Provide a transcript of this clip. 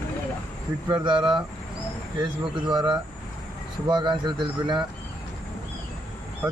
Twitter ద్వారా, Facebook ద్వారా శుభాకాంక్షలు తెలిపిన.